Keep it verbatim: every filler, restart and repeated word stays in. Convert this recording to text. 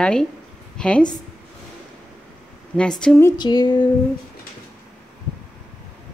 Hence, nice to meet you.